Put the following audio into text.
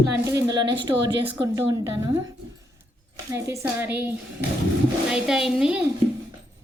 లాంటివి ఇందులోనే స్టోర్ చేసుకుంటూ ఉంటాను. అయితే ఈసారి అయితే అయింది.